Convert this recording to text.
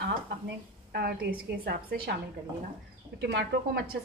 आप अपने टेस्ट के हिसाब से शामिल करिएगा। तो टमाटरों को हम अच्छे।